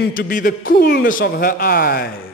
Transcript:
To be the coolness of her eyes.